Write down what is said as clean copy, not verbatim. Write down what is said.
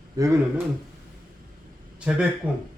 왜 그러냐면 재백궁.